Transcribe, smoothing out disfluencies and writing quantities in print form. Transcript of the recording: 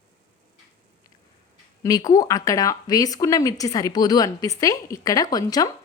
మీకు అక్కడ వేసుకున్న మిర్చి సరిపోదు అనిపిస్తే ఇక్కడ కొంచెం